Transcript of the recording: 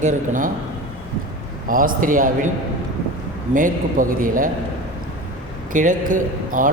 எங்கே இருக்குன்னா ஆஸ்திரியாவின் மேற்கு பகுதியில் கிழக்கு.